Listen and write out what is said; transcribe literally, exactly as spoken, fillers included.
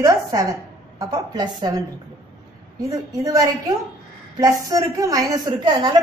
Seven, அப்போ plus seven இருக்குது. இது இது வரைக்கும் ப்ளஸ் இருக்கு, மைனஸ் இருக்கு, அதனால.